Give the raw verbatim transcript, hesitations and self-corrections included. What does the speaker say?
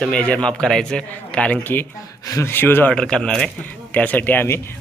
Major माप करायचं, कारण की शूज ऑर्डर करणार आहे, त्यासाठी आम्ही.